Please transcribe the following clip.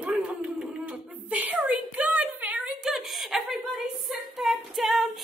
Very good, very good. Everybody sit back down.